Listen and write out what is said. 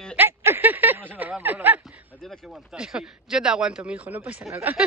No sé nada, Manuela, me tienes que aguantar. Sí. Yo te aguanto, mijo, no pasa nada.